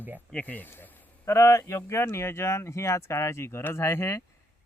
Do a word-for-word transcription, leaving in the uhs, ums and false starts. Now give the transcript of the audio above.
Bag. एकरी एक bag. तर योग्य नियोजन ही आज काळाची गरज आहे.